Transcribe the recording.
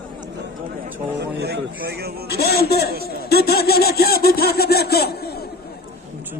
Chovg'on yiqilib tushdi. Bo'ldi. Bu taka aka, bu taka bu yoqqa.